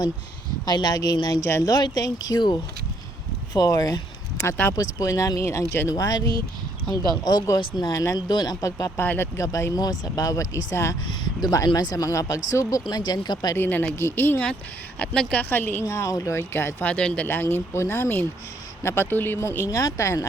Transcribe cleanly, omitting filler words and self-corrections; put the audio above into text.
Ay laging nandyan. Lord, thank you for natapos po namin ang January hanggang August na nandun ang pagpapalat gabay mo sa bawat isa. Dumaan man sa mga pagsubok, nandyan ka pa rin na nag-iingat at nagkakalinga, O Lord God. Father, dalangin po namin na patuloy mong ingatan.